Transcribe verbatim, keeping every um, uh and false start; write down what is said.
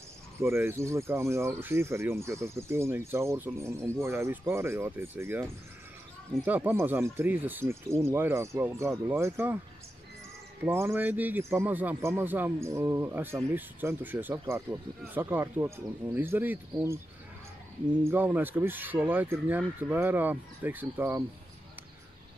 Toreiz uzlikām jau šīferu jumtu, jo tas bija pilnīgi caurs un, un, un bojāja visu pārējo attiecīgi, jā. Un tā pamazām trīsdesmit un vairāk vēl gadu laikā, plānveidīgi, pamazām, pamazām uh, esam visu centušies atkārtot, sakārtot un, un izdarīt. Un galvenais, ka visu šo laiku ir ņemt vērā, teiksim tā,